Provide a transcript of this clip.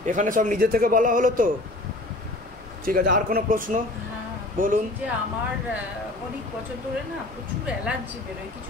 এখানে সব নিজে থেকে বলা হলো তো? ঠিক আছে, আর কোনো প্রশ্ন? হ্যাঁ, বলুন। যে আমার অনেক বছর ধরে না প্রচুর অ্যালার্জি বেরোয়, কিছু।